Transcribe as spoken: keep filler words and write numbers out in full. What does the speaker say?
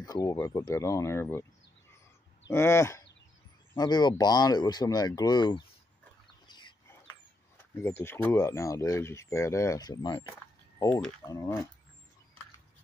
Cool if I put that on there, but eh, might be able to bond it with some of that glue. You got this glue out nowadays, it's badass. It might hold it. I don't know.